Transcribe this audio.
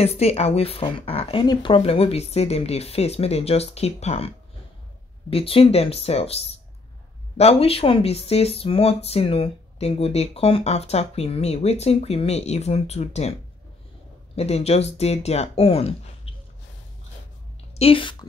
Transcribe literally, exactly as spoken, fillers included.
Stay away from her. Any problem wey be say dem dey face, make dem just keep am between themselves. That which one be say small thing o, dem go dey come after Queen May. Wetin Queen May even do dem? Make dem just dey their own. If.